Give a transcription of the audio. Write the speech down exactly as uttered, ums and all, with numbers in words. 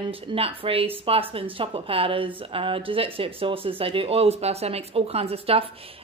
Nut-free, spice blends, chocolate powders, uh, dessert syrup sauces. They do oils, balsamics, all kinds of stuff.